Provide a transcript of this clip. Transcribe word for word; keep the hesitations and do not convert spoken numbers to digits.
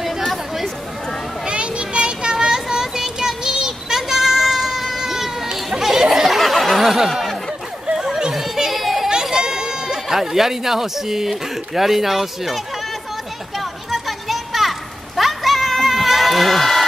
だいにかいカワウ総選挙にい万歳。はい、やり直し、やり直しよ。カワウ総選挙見事に連覇、万歳。